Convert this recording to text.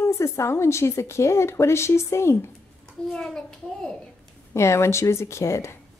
Sings a song when she's a kid. What does she sing? Yeah, a kid. Yeah, when she was a kid.